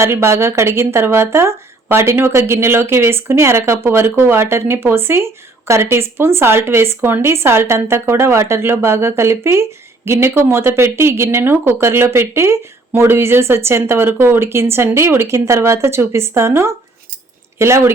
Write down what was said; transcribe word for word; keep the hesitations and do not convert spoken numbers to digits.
బాగా కడిగిన తర్వాత వాటిని ఒక గిన్నెలోకి వేసుకుని అరకప్పు వరకు వాటర్ని పోసి ఒక అర tea spoon salt వేసుకోండి. సాల్ట్ అంతా కూడా వాటర్లో బాగా కలిపి గిన్నెకు మూత పెట్టి గిన్నెను కుక్కర్లో పెట్టి మూడు విజిల్స్ వచ్చేంత వరకు ఉడికించండి. ఉడికిన తర్వాత చూపిస్తాను. ఇలా ఉడికి.